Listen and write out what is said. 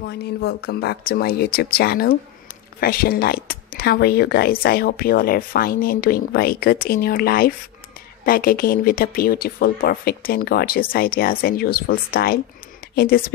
Everyone, and welcome back to my YouTube channel, Fashion Light. How are you guys? I hope you all are fine and doing very good in your life. Back again with a beautiful, perfect and gorgeous ideas and useful style. In this